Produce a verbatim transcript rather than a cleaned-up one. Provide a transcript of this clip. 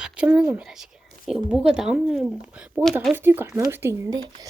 각 잡는 겁니다, 지금. 이거 뭐가 나오면, 뭐가 나올 수도 있고 안 나올 수도 있는데.